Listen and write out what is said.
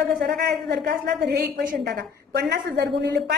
घसारा काढायचा जर का असला तर हे इक्वेशन टाका, 50,000 गुणिले 5.